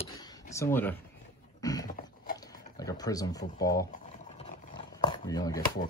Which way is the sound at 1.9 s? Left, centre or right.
Left.